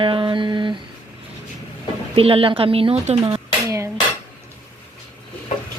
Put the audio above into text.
Around pila lang ka minuto mga ayan.